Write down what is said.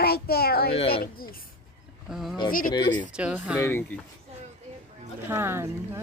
Right there, or is that a geese? อ๋อ Is it a Canadian. เจอห่าน Canadian geese. ห่าน